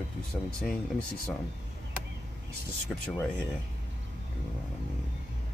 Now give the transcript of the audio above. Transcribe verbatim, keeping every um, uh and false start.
Through seventeen. Let me see something. It's the scripture right here. Deuteronomy.